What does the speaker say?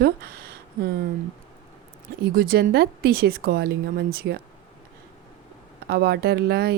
ఈ గుజ్జంతా తీసేసుకోవాలి. ఇంకా మంచిగా ఆ వాటర్లో.